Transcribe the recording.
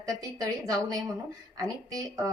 तर ती तळी जाऊ नये म्हणून आणि ती.